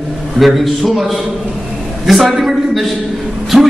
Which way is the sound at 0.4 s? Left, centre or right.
Centre.